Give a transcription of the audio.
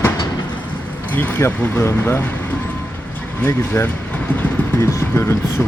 İlk yapıldığında ne güzel bir görüntüsü.